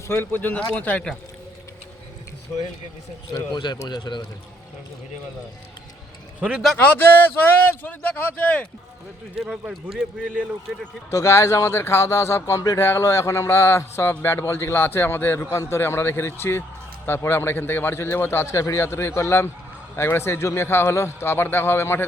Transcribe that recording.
সোহেল পর্যন্ত পৌঁছা এটা। পৌঁছায় পৌঁছায় চলে গেছে। শরীর দা খাওয়াচ্ছে সোহেল, শরীর দা খাওয়াচ্ছে। তুই যেভাবে পারিস ঘুরিয়ে ফিরিয়ে নিয়ে এলো কেটে ঠিক। তো গাইজ, আমাদের খাওয়া দাওয়া সব কমপ্লিট হয়ে গেলো। এখন আমরা সব ব্যাট বল যেগুলো আছে আমাদের রূপান্তরে আমরা রেখে দিচ্ছি। তারপরে আমরা এখান থেকে বাড়ি চলে যাবো। তো আজকে ভিডিও এতটুকুই করলাম, একবারে সেই জমিয়ে খাওয়া হলো। তো আবার দেখা হবে মাঠে।